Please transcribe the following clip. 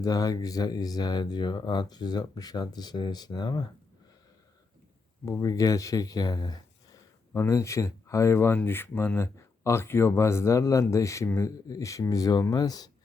Daha güzel izah ediyor 666 serisini ama bu bir gerçek yani. Onun için hayvan düşmanı akyobazlarla da işimiz olmaz.